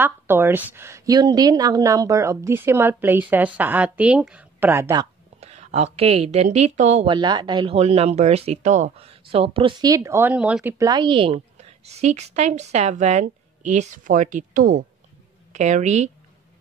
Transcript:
Factors, yun din ang number of decimal places sa ating product. Okay, then dito, wala dahil whole numbers ito. So, proceed on multiplying. 6 times 7 is 42. Carry.